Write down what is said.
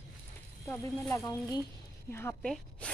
तो अभी मैं लगाऊंगी यहाँ पे।